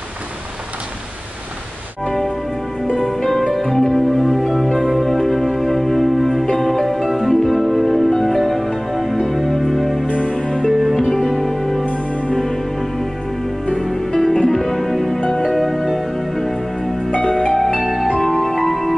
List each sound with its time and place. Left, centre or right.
2.0 s music: centre
10.0 s music: left
10.3 s music: centre
10.7 s music: centre
11.8 s music: left
13.7 s music: centre